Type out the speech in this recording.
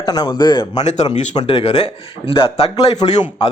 பேட்டர்னை வந்து மணிரத்னம் யூஸ் பண்ணிட்டு இருக்காரு. இந்த தக் லைஃப்லையும்.